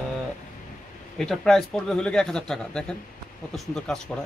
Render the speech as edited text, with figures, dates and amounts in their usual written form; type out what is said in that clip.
এটা প্রাইস পড়বে হলো 1000 টাকা। দেখেন কত সুন্দর কাজ করা।